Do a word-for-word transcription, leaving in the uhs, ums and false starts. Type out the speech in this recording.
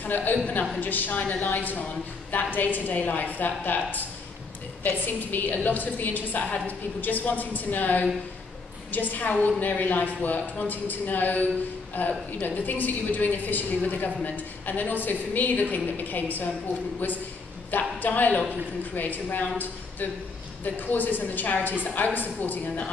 Kind of open up and just shine a light on that day-to-day life, that, that there seemed to be a lot of the interest that I had was people just wanting to know just how ordinary life worked, wanting to know uh, you know, the things that you were doing officially with the government. And then also for me, the thing that became so important was that dialogue you can create around the, the causes and the charities that I was supporting and that